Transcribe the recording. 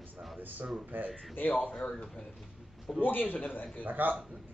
Now they're so repetitive. They are very repetitive. But war games are never that good. Like I.